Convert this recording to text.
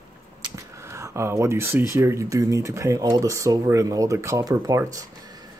What you see here, you do need to paint all the silver and all the copper parts.